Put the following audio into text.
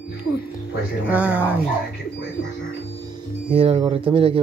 Puede ser una trampa, no se sabe qué puede pasar. Mira el gorrito, mira qué.